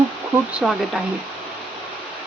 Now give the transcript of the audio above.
खूप खूप स्वागत आहे.